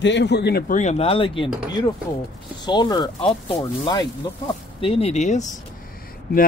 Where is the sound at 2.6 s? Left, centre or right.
Centre.